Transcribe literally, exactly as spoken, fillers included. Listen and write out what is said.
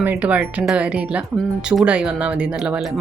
ഇട്ട് വഴറ്റേണ്ട കാര്യമില്ല, ചൂടായി വന്നാൽ മതി നല്ലപോലെ.